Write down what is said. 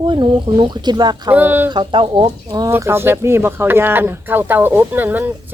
ยหนูก็คิดว่าเขาเตาอบอ๋อเขาแบบนี้บ่เขายา อัน น่ะ ข้าวเตาอบนั่นมัน